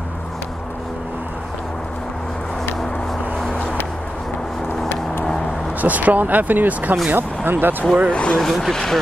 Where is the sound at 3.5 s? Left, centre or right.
Left.